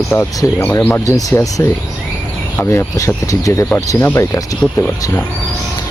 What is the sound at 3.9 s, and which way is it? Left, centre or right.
Speech, left.